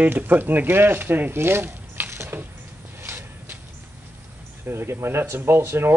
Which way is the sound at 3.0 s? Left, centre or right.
Right.